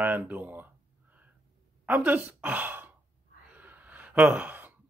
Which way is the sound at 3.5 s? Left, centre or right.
Right.